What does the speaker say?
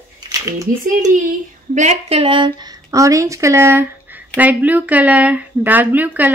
ABCD, black color, orange color, light blue color, dark blue color.